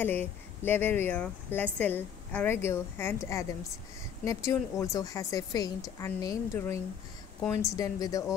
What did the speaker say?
Leverrier, Lassell, Arago, and Adams. Neptune also has a faint, unnamed ring coincident with the